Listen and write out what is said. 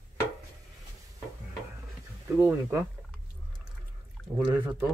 뜨거우니까 이걸로 해서 또.